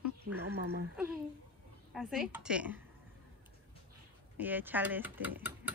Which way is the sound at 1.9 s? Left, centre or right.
Centre.